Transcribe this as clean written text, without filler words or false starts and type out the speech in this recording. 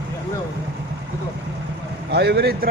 Haiu virittu.